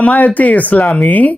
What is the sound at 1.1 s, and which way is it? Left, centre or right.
Speech, left.